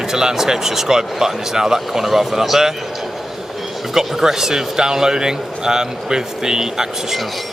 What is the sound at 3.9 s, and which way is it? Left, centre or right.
Speech, centre.